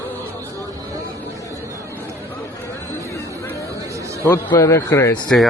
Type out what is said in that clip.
Тут перехрестя.